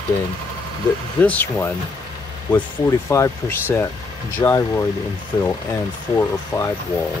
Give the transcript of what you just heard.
That this one with 45% gyroid infill and 4 or 5 walls.